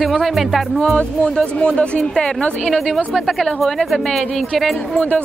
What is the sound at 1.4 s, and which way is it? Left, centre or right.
Speech, left.